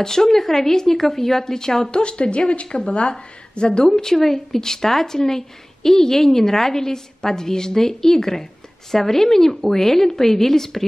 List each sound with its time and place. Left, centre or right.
0.0 s speech: centre
1.9 s a woman's voice: left
3.8 s speech: centre